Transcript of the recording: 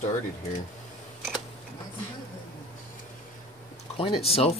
Started here. The coin itself